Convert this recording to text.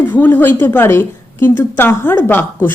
ভুল হইতে পারে, কিন্তু তাহার বাক্য।